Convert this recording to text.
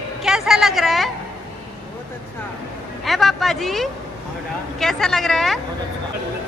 कैसा लग रहा है? बहुत अच्छा। है पापा जी, कैसा लग रहा है?